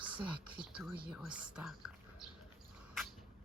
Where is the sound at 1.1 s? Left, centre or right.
Centre.